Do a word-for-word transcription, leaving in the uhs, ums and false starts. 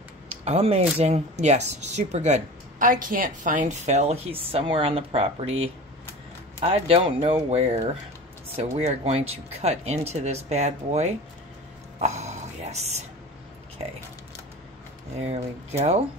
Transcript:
Amazing. Yes, super good. I can't find Phil. He's somewhere on the property. I don't know where. So we are going to cut into this bad boy. Oh, yes. Okay. There we go.